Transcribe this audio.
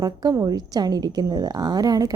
ഉറക്കമൊഴിച്ചാണ് ഇരിക്കുന്നത്. ആരാണ്?